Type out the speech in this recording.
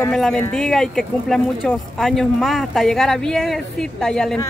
Me la bendiga y que cumpla muchos años más hasta llegar a viejecita y al.